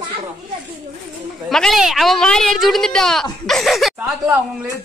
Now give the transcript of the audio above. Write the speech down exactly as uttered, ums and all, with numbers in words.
மகளே, அவன் மாறி அடிச்சு விழுந்துட்டான். சாக்கெல்லாம் அவங்களே.